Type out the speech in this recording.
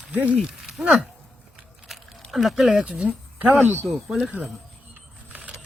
দেখি। না, আমরা খেলে গেছি। খেলাম তো, পলে খেলাম।